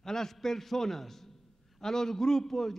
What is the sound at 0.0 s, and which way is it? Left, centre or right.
A man's voice, centre.